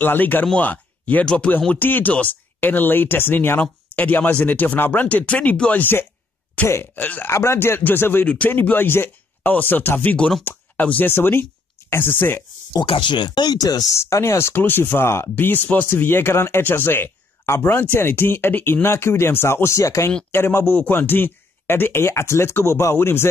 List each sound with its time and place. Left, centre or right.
0.0 s speech: left
1.7 s speech: left
7.2 s speech: left
12.7 s speech: left
13.9 s speech: left
20.2 s speech: left